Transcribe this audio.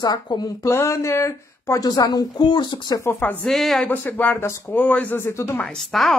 Usar como um planner, pode usar num curso que você for fazer, aí você guarda as coisas e tudo mais, tá?